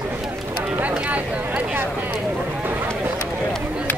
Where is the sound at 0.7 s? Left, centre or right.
Right.